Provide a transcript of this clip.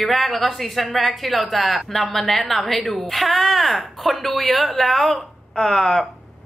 แรกแล้วก็ซีซั่นแรกที่เราจะนำมาแนะนำให้ดู ถ้าคนดูเยอะแล้ว